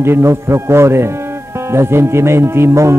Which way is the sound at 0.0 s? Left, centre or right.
Right.